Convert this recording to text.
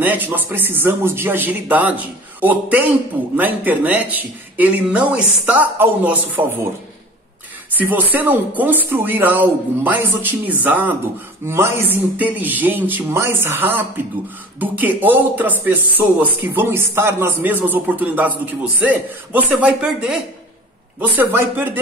Nós precisamos de agilidade. O tempo na internet, ele não está ao nosso favor. Se você não construir algo mais otimizado, mais inteligente, mais rápido do que outras pessoas que vão estar nas mesmas oportunidades do que você, você vai perder. Você vai perder.